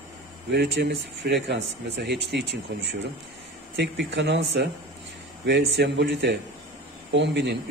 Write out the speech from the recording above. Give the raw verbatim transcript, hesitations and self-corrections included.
Vereceğimiz frekans, mesela H D için konuşuyorum. Tek bir kanalsa ve sembolü de on binin.